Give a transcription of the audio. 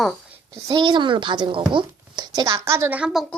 그래서 생일 선물로 받은 거고 제가 아까 전에 한번